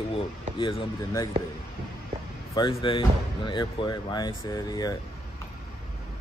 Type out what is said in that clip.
Well, yeah, it's gonna be the next day. First day, in the airport, but I ain't said it yet.